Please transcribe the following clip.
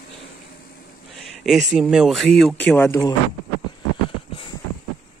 Esse meu rio que eu adoro.